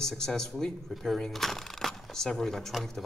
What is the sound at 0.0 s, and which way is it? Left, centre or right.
Speech, centre.